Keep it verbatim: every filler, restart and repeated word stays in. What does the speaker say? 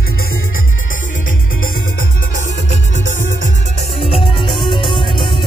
(no speech)